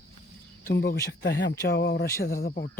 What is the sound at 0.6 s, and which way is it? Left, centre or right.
Speech, left.